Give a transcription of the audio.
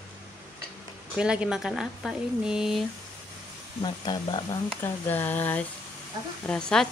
Gue lagi makan apa ini? Martabak Bangka guys. Rasa.